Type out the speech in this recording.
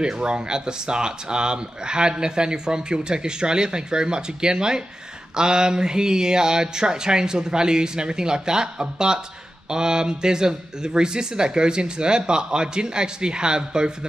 Bit wrong at the start. Had Nathaniel from FuelTech Australia, thank you very much again, mate. He changed all the values and everything like that, but there's the resistor that goes into there, but I didn't actually have both of them.